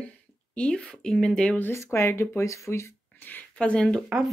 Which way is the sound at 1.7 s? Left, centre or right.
Left.